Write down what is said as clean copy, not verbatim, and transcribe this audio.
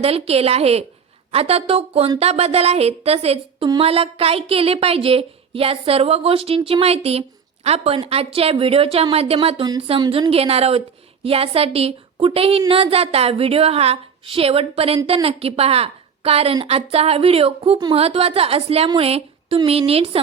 बदल केला आहे. आता तो कोणता बदल आहे, तसेच तुम्हाला काय केले पाहिजे, या सर्व गोष्टींची माहिती आपण आजच्या व्हिडिओच्या माध्यमातून समजून घेणार आहोत. यासाठी कुठेही न जाता व्हिडिओ हा शेवटपर्यंत नक्की पहा, कारण आजचा हा व्हिडिओ खूप महत्त्वाचा असल्यामुळे तुम्ही नीट.